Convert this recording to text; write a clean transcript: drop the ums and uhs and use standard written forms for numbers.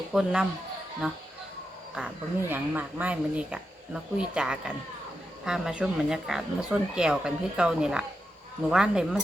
คนนำเนาะ กะบ่มีหยังมากมายมื้อนี้กะมาคุยจากัน พามาชมบรรยากาศมาส้นแก้วกันคือเก่านี่ล่ะ เมื่อวานได้มา